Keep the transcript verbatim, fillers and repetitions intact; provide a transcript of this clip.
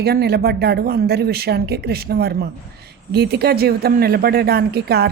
నిలబడ్డాడు అందరి విషయానికి కృష్ణవర్మ. గీతిక జీవితం నిలబడడానికి కారణం.